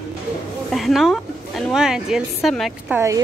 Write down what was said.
هنا أنواع ديال السمك طايب.